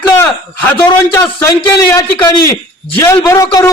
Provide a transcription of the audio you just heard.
हजारोंच्या संख्येने या ठिकाणी जेल भरो करू.